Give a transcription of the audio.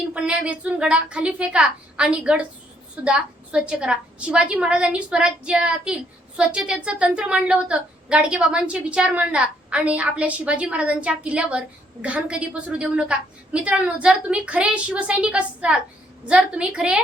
पन्न्या वेचून गडा खाली फेका आणि गड सुद्धा स्वच्छ करा. शिवाजी महाराजांनी स्वराज्यातील स्वच्छतेचं तंत्र मांडलं होतं. गाडगेबाबांचे विचार मांडा आणि आपल्या शिवाजी महाराजांच्या किल्ल्यावर घाण कधी पसरू देऊ नका. मित्रांनो, जर तुम्ही खरे शिवसैनिक असाल, जर तुम्ही खरे